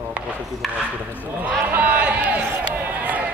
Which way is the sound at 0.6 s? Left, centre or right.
Centre.